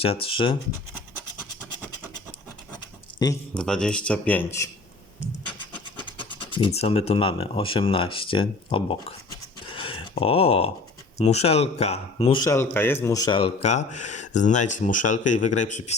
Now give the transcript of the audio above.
3 i 25. I co my tu mamy? 18 obok. O! Muszelka, muszelka, jest muszelka. Znajdź muszelkę i wygraj przypisane.